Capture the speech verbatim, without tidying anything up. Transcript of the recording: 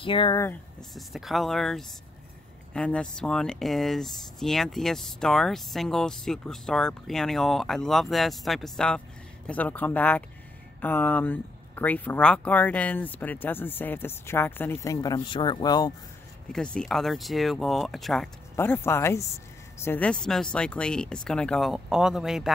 Here, this is the colors. And this one is Dianthus Star, Single Superstar Perennial. I love this type of stuff because it'll come back. Um, great for rock gardens, but it doesn't say if this attracts anything, but I'm sure it will because the other two will attract butterflies. So this most likely is gonna go all the way back.